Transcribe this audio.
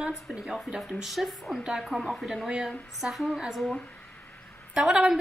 Bin ich auch wieder auf dem Schiff und da kommen auch wieder neue Sachen. Also dauert aber ein